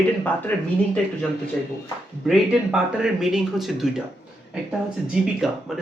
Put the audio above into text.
And বাটারের মিনিংটা একটু জানতে চাইবো। ব্রেড এন্ড বাটারের মিনিং হচ্ছে দুইটা। একটা হচ্ছে জীবিকা, মানে।